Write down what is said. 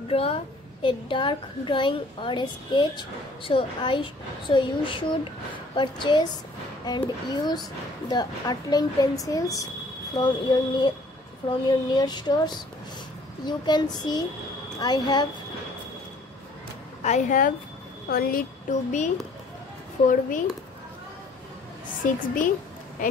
Draw a dark drawing or a sketch, so you should purchase and use the Artline pencils from your near stores. You can see I have only 2B, 4B, 6B and